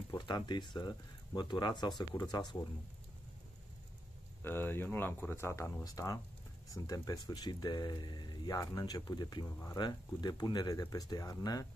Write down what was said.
Important e să măturați sau să curățați hornul. Eu nu l-am curățat anul ăsta, suntem pe sfârșit de iarnă, început de primăvară, cu depunere de peste iarnă.